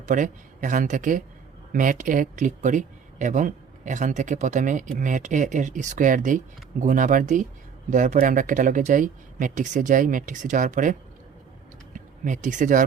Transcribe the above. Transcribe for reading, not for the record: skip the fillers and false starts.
পরে এখান থেকে ম্যাট এ ক্লিক করি এবং এখান থেকে প্রথমে ম্যাট এ এর স্কোয়ার দিই, গুণ আবার দিই। দেওয়ার পরে আমরা ক্যাটালগে যাই, ম্যাট্রিক্সে যাই। ম্যাট্রিক্সে যাওয়ার।